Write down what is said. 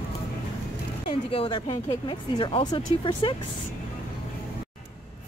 And to go with our pancake mix, these are also 2 for $6.